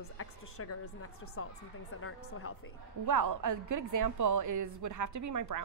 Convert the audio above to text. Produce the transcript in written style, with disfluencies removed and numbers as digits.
Extra sugars and extra salts and things that aren't so healthy? Well, a good example would have to be my brownies.